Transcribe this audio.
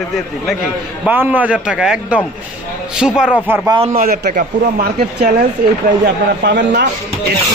নাকি 52,000 টাকা, একদম সুপার অফার, 52,000 টাকা। পুরো মার্কেট চ্যালেঞ্জ, এই প্রাইজে আপনারা পাবেন না।